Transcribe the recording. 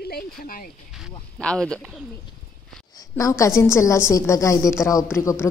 ಹೌದು. ನಾವು ಕಸಿನ್ಸ್ ಎಲ್ಲ ಸೇರಿದಾಗ ಇದೇ ಥರ ಒಬ್ರಿಗೊಬ್ರು.